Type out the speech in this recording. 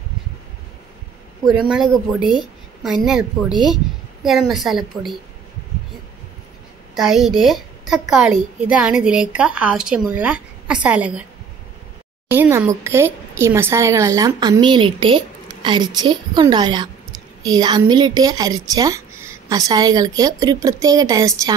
കുരുമുളക് പൊടി, മഞ്ഞൾപ്പൊടി, ഗരം മസാലപ്പൊടി, തൈര്, തക്കാളി. ഇതാണ് ഇതിലേക്ക് ആവശ്യമുള്ള മസാലകൾ. ഇനി നമുക്ക് ഈ മസാലകളെല്ലാം അമ്മിയിലിട്ട് അരച്ച് കൊണ്ടുവരാം. ഈ അമ്മിയിലിട്ട് അരച്ച മസാലകൾക്ക് ഒരു പ്രത്യേക ടേസ്റ്റാണ്.